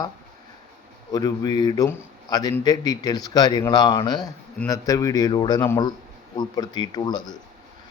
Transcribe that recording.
ഒരു വീടും അതിന്റെ ഡീറ്റെയിൽസ് കാര്യങ്ങളാണ് ഇന്നത്തെ വീഡിയോയിലൂടെ നമ്മൾ ഉൾപ്പെടുത്തിയിട്ടുള്ളത്.